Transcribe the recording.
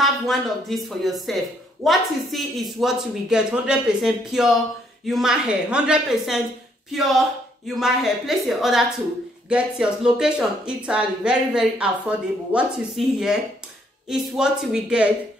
Have one of these for yourself. What you see is what you will get. 100% pure human hair. 100% pure human hair. Place your order to get yours. Location Italy. Very, very affordable. What you see here is what you will get.